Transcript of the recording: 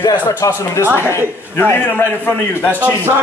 You got to start tossing them this way, man. You're leaving them right in front of you. That's cheating.